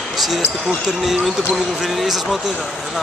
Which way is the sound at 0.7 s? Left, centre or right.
Centre.